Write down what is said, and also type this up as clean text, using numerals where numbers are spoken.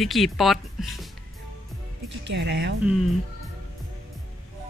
กี่ป๊อต พี่กี่แก่แล้ว อืม